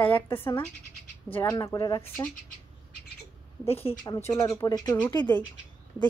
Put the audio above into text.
রাখতেছে না যে রান্না করে রাখছে। দেখি আমি চুলার উপর একটু রুটি দেই।